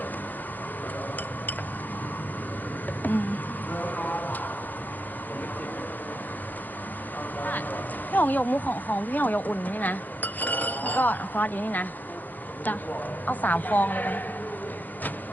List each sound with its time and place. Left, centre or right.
3.0 s a sound: left
7.4 s speech: left
13.2 s a woman's voice: left